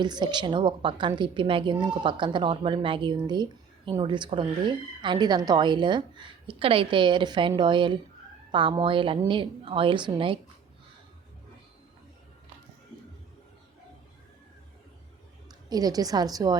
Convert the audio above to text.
Section. ఒక పక్కంతా ఇప్పి Maggi ఉంది, ఇంకో పక్కంతా నార్మల్ మ్యాగీ ఉంది, ఈ నూడిల్స్ కూడా ఉంది. అండ్ ఇదంతా ఆయిల్. ఇక్కడైతే refined oil, palm oil, అన్ని ఆయిల్స్ ఉన్నాయి. ఇది వచ్చేసి అరసు.